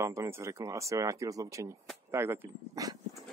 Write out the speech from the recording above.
Vám tam něco řeknu, asi o nějaký rozloučení. Tak zatím.